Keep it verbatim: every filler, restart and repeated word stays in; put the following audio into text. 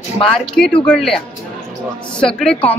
Market उघडल्या, सगळे.